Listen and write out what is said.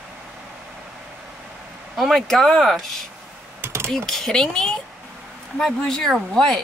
Oh my gosh. Are you kidding me? Am I bougie or what?